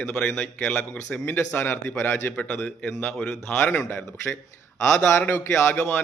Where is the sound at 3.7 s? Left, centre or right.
Left.